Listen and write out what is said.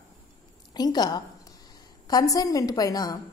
ఇంకా కన్సైన్మెంట్ పైన.